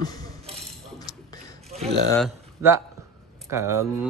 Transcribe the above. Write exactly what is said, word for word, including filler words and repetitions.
Thì là dạ cả.